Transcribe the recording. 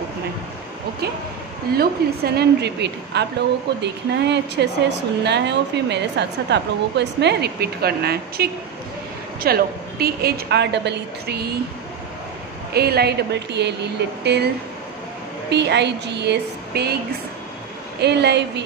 में। Okay, look, listen and repeat. आप लोगों को देखना है, अच्छे से सुनना है और फिर मेरे साथ साथ आप लोगों को इसमें रिपीट करना है, ठीक। चलो, THREE 3, LITTLE little, PIGS pigs, LIVE।